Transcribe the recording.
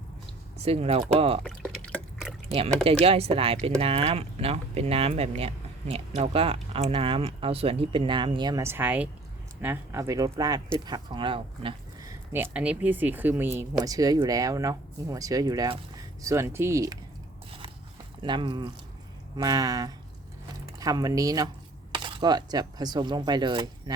ซึ่งเราก็ เนี่ยมันจะย่อยสลายเป็นน้ำเนาะเป็นน้ำแบบเนี้ยเนี่ยเราก็เอาน้ำเอาส่วนที่เป็นน้ำเนี้ยมาใช้ นะเอาไปรดราดพืชผักของเรานะ เนี่ยอันนี้พี่สีคือมีหัวเชื้ออยู่แล้วเนาะมีหัวเชื้ออยู่แล้ว ส่วนที่ นำ มา ทำวันนี้เนาะ ก็จะผสมลงไปเลยนะ